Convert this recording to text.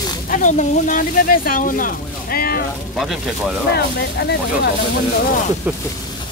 啊，就两份啊，你欲买三份啊？哎呀。无要紧，摕过来了。按呢两份就好。